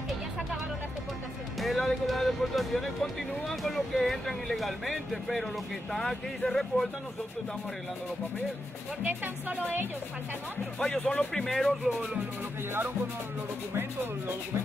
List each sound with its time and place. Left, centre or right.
1.6 s music: centre
2.0 s speech: centre
9.0 s speech: right
10.8 s speech: left
11.3 s speech: centre
11.8 s speech: centre